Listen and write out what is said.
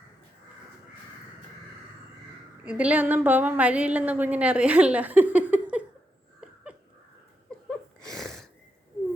ഇതിലെ ഒന്നും പോവാൻ വഴിയില്ലെന്ന് കുഞ്ഞിനറിയാമല്ലോ.